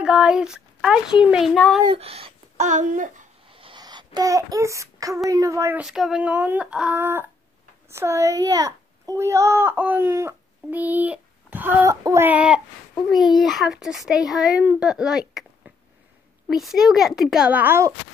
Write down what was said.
Guys, as you may know, there is coronavirus going on. So yeah, we are on the part where we have to stay home, but like, we still get to go out.